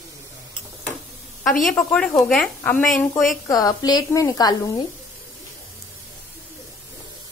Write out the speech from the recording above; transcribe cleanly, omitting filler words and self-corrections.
अब ये पकौड़े हो गए। अब मैं इनको एक प्लेट में निकाल लूंगी।